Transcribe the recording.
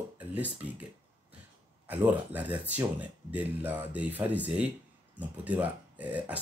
Le spighe. Allora la reazione dei farisei non poteva